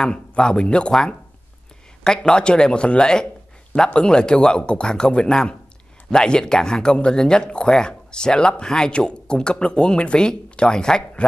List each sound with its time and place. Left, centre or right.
0.3 s speech: left
2.0 s speech: left